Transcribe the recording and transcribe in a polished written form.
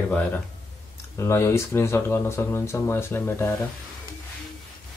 भएर। ल, यो स्क्रिनसट गर्न सक्नुहुन्छ। म यसलाई मेटाएर।